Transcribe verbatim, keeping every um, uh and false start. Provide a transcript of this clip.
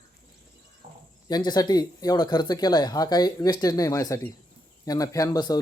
यांच्यासाठी एवढा खर्च केला आहे, हा काही वेस्टेज नाही माझ्यासाठी. यांना फॅन बसवले.